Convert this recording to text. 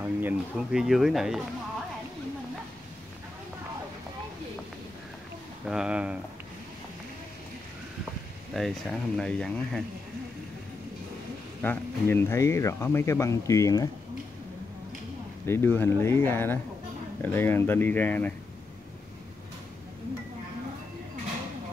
Nhìn xuống phía dưới này. Đây sáng hôm nay vắng ha. Đó, nhìn thấy rõ mấy cái băng chuyền á để đưa hành lý ra đó. Ở đây là người ta đi ra nè.